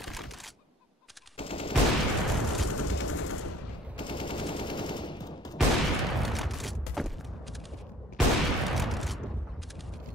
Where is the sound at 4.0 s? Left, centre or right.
Centre.